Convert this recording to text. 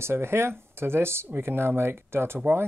Over here, so this we can now make delta y.